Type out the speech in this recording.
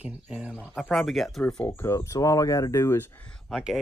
And I probably got 3 or 4 cups. So all I got to do is, like